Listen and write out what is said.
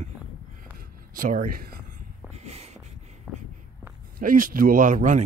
Sorry. I used to do a lot of running.